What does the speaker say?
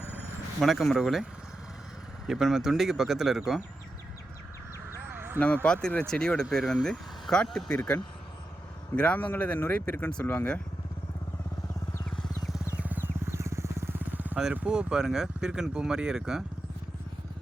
வணக்கம் உறவுகளே. இப்போ நம்ம துண்டிக்கு பக்கத்தில் இருக்கோம். நம்ம பார்த்துக்கிற செடியோட பேர் வந்து காட்டு பீர்க்கன். கிராமங்களில் இதை நுரை பீர்க்கன்னு சொல்லுவாங்க. அதில் பூவை பாருங்கள், பீர்க்கன் பூ மாதிரியே இருக்கும்.